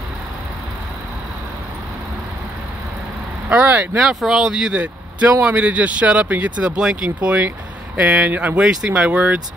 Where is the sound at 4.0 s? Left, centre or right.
Centre; by 8.6 s right.